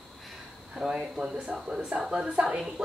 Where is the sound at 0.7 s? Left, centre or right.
Centre.